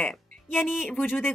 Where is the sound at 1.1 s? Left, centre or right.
Left.